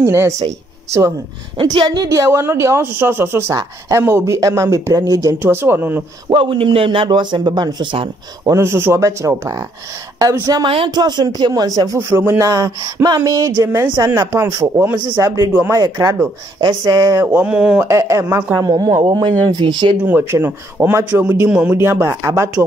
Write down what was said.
Nyinaa ɛsɛe. Sɛ wahu. Nti ani deɛ ɛwɔ no deɛ ɔnsosɔsɔ so saa ɛma obi ɛma mmɛpira ne agya. Nti ɔsɛ ɔno no wo a wonim no na deɛ ɔsɛm bɛba no so saa no, ɔno nso so ɔbɛkyerɛ wo paa. Abusua, ma yɛntoa so mpie mu nsɛm foforɔ mu na Maame Gye Mɛnsa ne n'apamfo wɔn sɛ saa berɛ di wɔn ayɛ krado ɛsɛ wɔn ɛma kwan ma wɔn a wɔn anya mfinhyia 18 no wɔn atwerɛ wɔn din mu wɔn din aba abatoɔ.